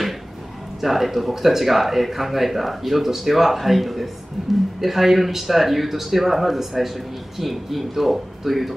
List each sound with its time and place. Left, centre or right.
0.7 s speech: centre